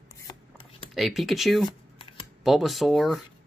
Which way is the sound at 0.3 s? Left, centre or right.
Left.